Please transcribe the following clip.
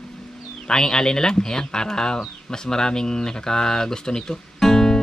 Tanging alay na lang, ayan, para mas maraming nakakagusto nito.